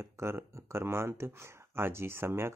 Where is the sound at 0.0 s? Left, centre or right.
Right.